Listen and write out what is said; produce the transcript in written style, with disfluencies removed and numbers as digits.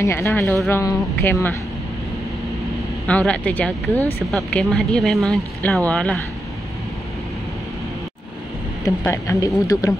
Banyaklah lorong khemah. Aurat terjaga sebab kemah dia memang lawa lah. Tempat ambil wuduk perempuan.